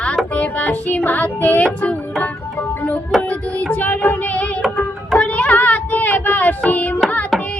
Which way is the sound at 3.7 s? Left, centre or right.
Left.